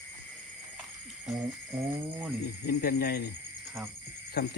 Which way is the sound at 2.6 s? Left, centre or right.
Left.